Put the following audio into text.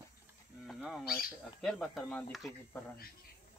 No, aquel va a estar más difícil para arrancar.